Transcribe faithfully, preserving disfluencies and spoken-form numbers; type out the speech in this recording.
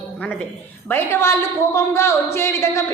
మనదే. బయట వాళ్ళు కోపంగా వచ్చే విధంగా.